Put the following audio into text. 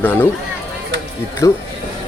ఇట్లు.